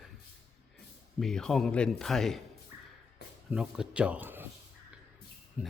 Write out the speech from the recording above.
มีห้องเล่นไพ่ นกกระจอก นะ